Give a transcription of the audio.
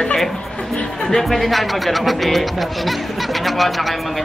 Kayo. Hindi, pwede na kayo maglaro kasi may nakuha na kayo.